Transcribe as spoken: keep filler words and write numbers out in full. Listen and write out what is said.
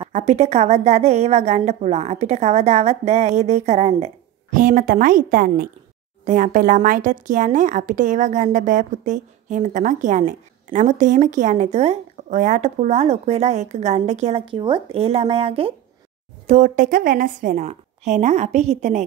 අපිට කවදාද ඒවා ගන්න පුළුවන්? අපිට කවදාවත් බෑ ඒ දේ කරන්න. එහෙම තමයි හිතන්නේ. දැන් අපේ ළමයිටත් කියන්නේ අපිට ඒවා ගන්න බෑ පුතේ. එහෙම තමයි කියන්නේ. නමුත් එහෙම කියන්නේ නැතුව ඔයාට පුළුවන් ලොකු වෙලා ඒක ගන්න කියලා කිව්වොත් ඒ ළමයාගේ තෝට් එක වෙනස් වෙනවා. එහෙනම් අපි හිතන.